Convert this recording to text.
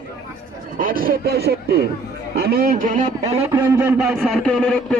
865। আমি জনাব অলোক রঞ্জন পাল স্যারকে অনুরোধ।